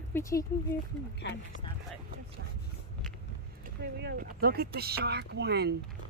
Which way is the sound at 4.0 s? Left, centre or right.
Right.